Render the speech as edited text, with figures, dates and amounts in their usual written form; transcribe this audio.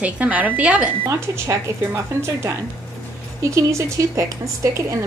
Take them out of the oven. Want to check if your muffins are done? You can use a toothpick and stick it in the